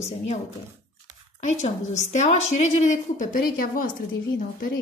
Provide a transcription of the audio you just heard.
Ia uite. Aici am văzut steaua și regele de cupe, perechea voastră divină, o pereche.